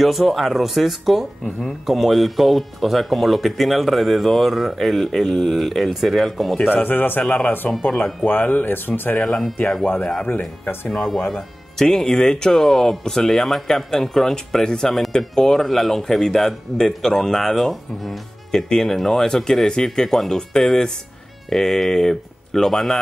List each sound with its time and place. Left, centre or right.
0.0 s speech: centre
6.6 s speech: left
7.2 s speech: left
8.3 s speech: left
10.9 s speech: centre